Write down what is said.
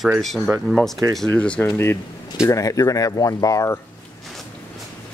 But in most cases, you're just going to need, you're going to have one bar.